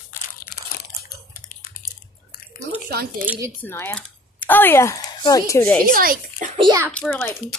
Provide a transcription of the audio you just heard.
Remember Sean dated Tanaya? Oh yeah, for like 2 days. She like, yeah, for like.